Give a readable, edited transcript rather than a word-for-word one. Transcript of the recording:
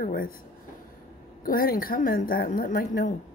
With. Go ahead and comment that and let Mike know.